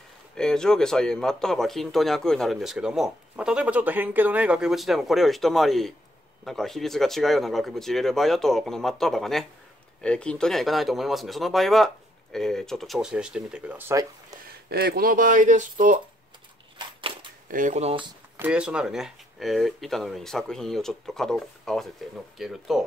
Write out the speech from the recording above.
上下左右マット幅均等に開くようになるんですけども、例えばちょっと変形のね額縁でもこれより一回りなんか比率が違うような額縁入れる場合だと、このマット幅がね、均等にはいかないと思いますので、その場合は、ちょっと調整してみてください。この場合ですと、このベースとなるね、板の上に作品をちょっと角合わせて乗っけると、